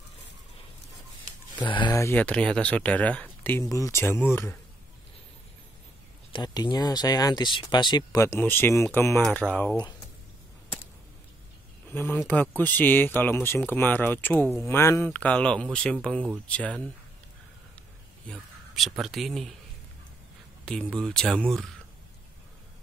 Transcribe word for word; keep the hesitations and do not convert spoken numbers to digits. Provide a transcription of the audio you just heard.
Bahaya ternyata saudara, timbul jamur. Tadinya saya antisipasi buat musim kemarau. Memang bagus sih kalau musim kemarau, cuman kalau musim penghujan ya seperti ini, timbul jamur.